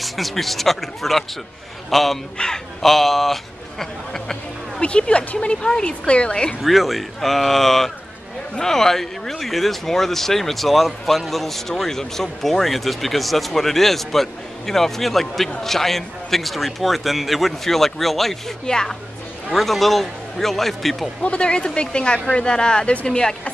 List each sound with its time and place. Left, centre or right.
0.0 s speech: centre
3.8 s a sound: centre
4.8 s speech: left
6.6 s speech: centre
21.2 s speech: left